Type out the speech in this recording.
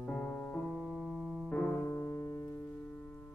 (no speech)